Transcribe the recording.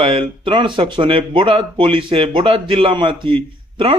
ત્રણ શખ્સોને બોટાદ પોલીસે બોટાદ જિલ્લામાંથી ત્રણ.